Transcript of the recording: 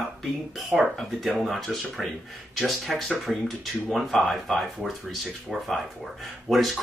Being part of the Dental Nacho Supreme, just text Supreme to 215-543-6454. What is